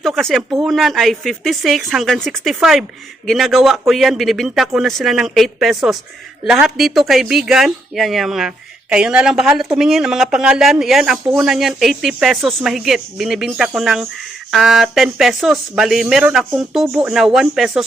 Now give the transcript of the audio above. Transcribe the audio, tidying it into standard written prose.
Ito kasi ang puhunan ay 56 hanggang 65. Ginagawa ko yan, binibinta ko na sila ng 8 pesos. Lahat dito, kaibigan, yan yung mga, kayo na lang bahala tumingin ang mga pangalan. Yan, ang puhunan yan, 80 pesos mahigit. Binibinta ko ng 10 pesos. Bali, meron akong tubo na 1 pesos.